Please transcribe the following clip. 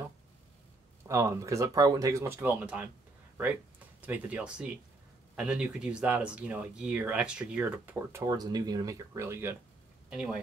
Because that probably wouldn't take as much development time, right, to make the DLC. And then you could use that as, you know, a year, extra year to port towards the new game to make it really good. Anyway.